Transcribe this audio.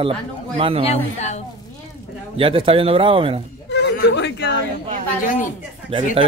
La mano. Ya te está viendo bravo, mira. Ya te está.